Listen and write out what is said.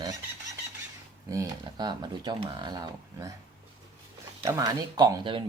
นี่แล้วก็มาดูเจ้าหมาเรานะ เจ้าหมานี่กล่องจะเป็น